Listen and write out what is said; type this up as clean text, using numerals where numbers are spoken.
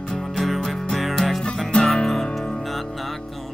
I did it with their ex, but they're not gonna do, not gonna.